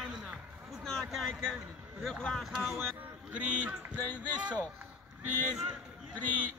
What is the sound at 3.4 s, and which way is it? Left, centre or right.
Speech, centre.